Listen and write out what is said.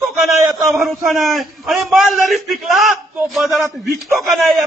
का नाही याचा भरोसा नाही आणि माल जरी पिकला तो बाजारात विकतो का नाही.